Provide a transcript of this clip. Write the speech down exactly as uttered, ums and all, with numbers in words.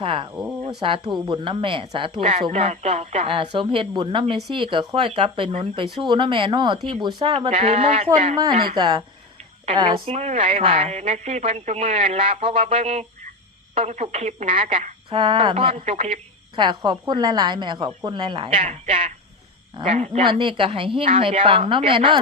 ค่ะ โอ้ สาธุบุญนำแม่ สาธุ จ้า สม จ้าจ้าจ้า อ่าสมเฮ็ดบุญนำแม่ซี่ก็ค่อยกลับไปหนุนไปสู้เนาะแม่เนาะที่บูชาวัตถุมงคลมานี่ก็ ก็ยกมือไอ้ไว้แม่ซี่เพิ่นซุมื้อนั่นละเพราะว่าเบิ่งเบิ่งสุคลิปนะจ้ะ ค่ะ แม่ เบิ่งพรสุคลิป ค่ะ ขอบคุณหลาย ๆ แม่ขอบคุณหลาย ๆ จ้า ค่ะ จ้า เอา จ้ะ งวดนี้ก็ให้เฮงให้ปังเนาะแม่เนาะ